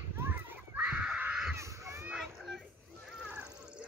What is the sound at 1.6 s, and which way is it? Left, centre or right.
Crow, right.